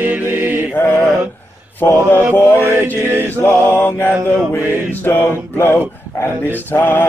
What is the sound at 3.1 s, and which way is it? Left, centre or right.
Mantra, right.